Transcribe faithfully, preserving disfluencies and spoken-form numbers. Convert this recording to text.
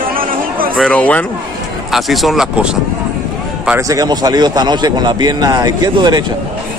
Pero bueno, así son las cosas. Parece que hemos salido esta noche con la pierna izquierda o derecha.